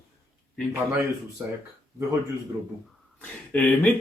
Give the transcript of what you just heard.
Piyknie. Pana Jezusa, jak wychodził z grobu. My